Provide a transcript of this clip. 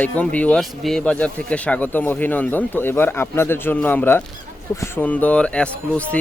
আলাইকুম ভিউয়ার্স, বিয়ে বাজার থেকে স্বাগতম, অভিনন্দন। তো এবার আপনাদের জন্য আমরা খুব সুন্দর এক্সক্লুসিভ।